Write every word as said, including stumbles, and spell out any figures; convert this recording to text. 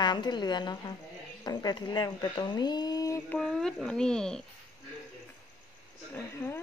ามที่เหลือนะคะ ตั้งแต่ที่แรกตั้งแต่ตรงนี้ปื๊ดมานี่ อือฮะ